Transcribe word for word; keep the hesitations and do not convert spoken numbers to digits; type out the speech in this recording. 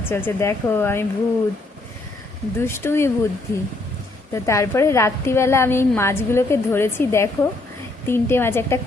চলছে, দেখো আমি ভূত, দুষ্টুমি বুদ্ধি। তো তারপরে রাত্রিবেলা আমি এই মাছগুলোকে ধরেছি, দেখো তিনটে মাছ, একটা।